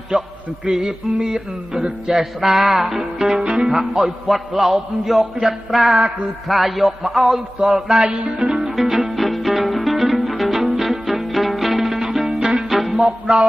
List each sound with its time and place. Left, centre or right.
0.1 s music: centre
0.7 s a sound: centre
2.9 s a sound: centre
8.0 s music: right
8.5 s music: centre
10.6 s zither: centre
11.8 s music: centre